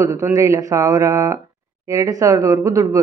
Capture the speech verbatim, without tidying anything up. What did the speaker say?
ತೊಂದರೆ ಇಲ್ಲ. ಸಾವಿರ ಎರಡು ಸಾವಿರದವರೆಗೂ ದುಡ್ಬೋದು.